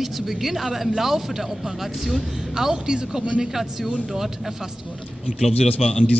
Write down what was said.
Nicht zu Beginn, aber im Laufe der Operation auch diese Kommunikation dort erfasst wurde. Und glauben Sie, das war an dieser